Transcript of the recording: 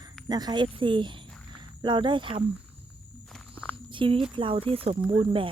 นะคะ FC เราได้ทำชีวิตเราที่สมบูรณ์แบบ